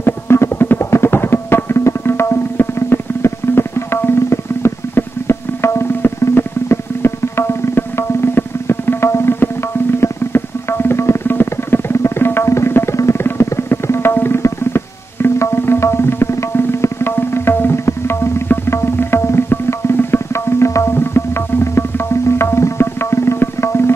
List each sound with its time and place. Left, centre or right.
0.0 s music: left
21.7 s tabla: left